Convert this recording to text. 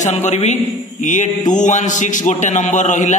କରିବି। ଇଏ 216 ଗୋଟେ ନମ୍ବର ରହିଲା।